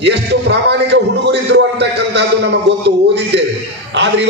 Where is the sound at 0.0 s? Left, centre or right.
Right.